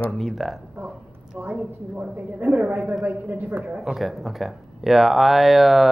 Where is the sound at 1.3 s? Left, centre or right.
Right.